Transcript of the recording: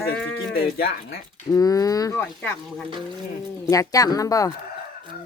สิกินแต่ย่างนะ ก้อยจ้ำเหมือนเลย อยากจ้ำนำบ่?